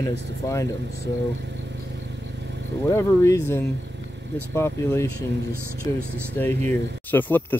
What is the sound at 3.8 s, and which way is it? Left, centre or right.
Vehicle, right.